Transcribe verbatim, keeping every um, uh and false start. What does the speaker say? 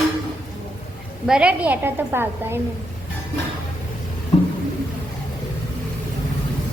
બરડિયા તો ભાવતા નહીં.